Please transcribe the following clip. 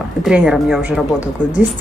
Тренером я уже работаю около 10.